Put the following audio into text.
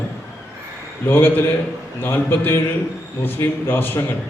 ലോകത്തിലെ 47 മുസ്ലിം രാഷ്ട്രങ്ങൾ.